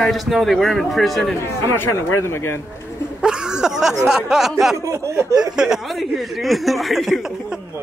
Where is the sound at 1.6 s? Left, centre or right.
Left.